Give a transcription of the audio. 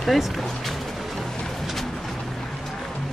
To jest.